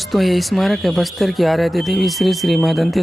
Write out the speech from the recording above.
तो ये स्मारक है बस्तर की आराध्य देवी श्री श्री मां दंतेश्वरी।